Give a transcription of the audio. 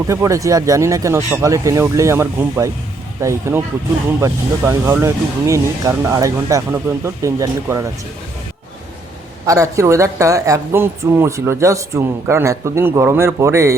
উঠে পড়েছি, আর জানি না কেন সকালে ট্রেনে উঠলেই আমার ঘুম পায়, তাই এখানেও প্রচুর ঘুম পাচ্ছিলো। তো আমি ভাবলাম একটু ঘুমিয়ে নিই, কারণ 2.5 ঘন্টা এখনও পর্যন্ত ট্রেন জার্নি করার আছে। আর আজকের ওয়েদারটা একদম চুমু ছিল, জাস্ট চুমু, কারণ এতদিন গরমের পরে।